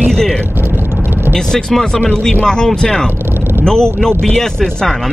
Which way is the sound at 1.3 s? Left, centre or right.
Centre.